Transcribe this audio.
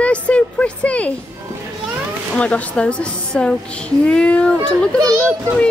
They're so pretty. Yeah. Oh my gosh, those are so cute. Look at the little